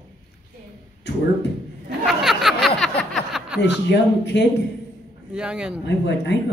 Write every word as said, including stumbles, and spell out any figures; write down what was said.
Twerp. This young kid. Youngin. I what I.